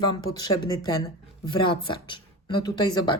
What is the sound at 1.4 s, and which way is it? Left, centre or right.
Speech, centre.